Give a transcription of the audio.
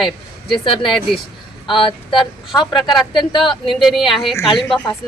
साहेब जे सरन्यायाधीश, तर हा प्रकार अत्यंत निंदनीय आहे. काळिंबा फासणं.